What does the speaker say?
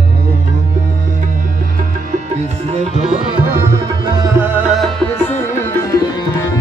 होगा, किसने धोखा किसे।